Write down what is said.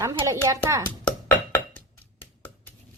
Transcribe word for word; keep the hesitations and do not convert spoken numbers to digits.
ตำให้ละเอียดค่ะ